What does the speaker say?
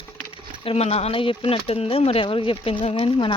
ఇక్కడ మా నాన్న చెప్పినట్టుంది, మరి ఎవరికి చెప్పిందో కానీ మా.